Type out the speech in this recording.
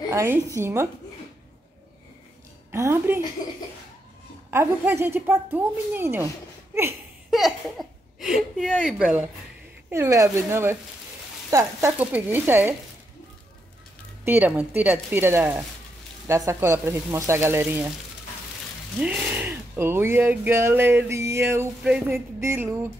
Aí em cima. Abre. Abre o presente pra tu, menino. E aí, Bela? Ele vai abrir, não vai? Tá com preguiça, é? Tira, mãe. Tira da sacola pra gente mostrar a galerinha. Olha, galerinha, o presente de Lucas.